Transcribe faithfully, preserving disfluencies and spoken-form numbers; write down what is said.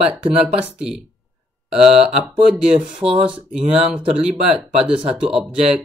Kenal pasti uh, apa dia force yang terlibat pada satu objek.